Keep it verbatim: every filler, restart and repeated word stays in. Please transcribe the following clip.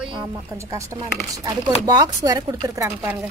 ஆமாம், கொஞ்சம் கஷ்டமாக இருந்துச்சு. அதுக்கு ஒரு பாக்ஸ் வேறு கொடுத்துருக்குறாங்க பாருங்க.